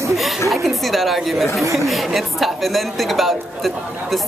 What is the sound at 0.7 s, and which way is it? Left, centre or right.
Speech, centre.